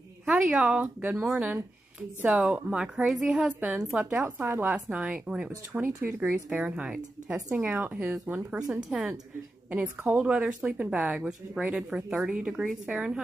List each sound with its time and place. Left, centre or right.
0.5 s a woman's voice: centre
4.7 s speech: centre
5.7 s a woman's voice: right
6.3 s a woman's voice: centre
8.5 s speech: centre
9.7 s speech: centre